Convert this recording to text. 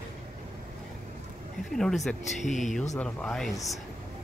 Have you noticed that he used a lot of eyes?